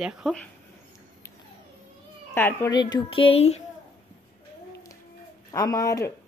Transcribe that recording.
দেখো, তারপরে ঢুকেই আমার।